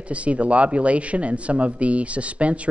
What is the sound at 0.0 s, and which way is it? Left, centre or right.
Speech, right.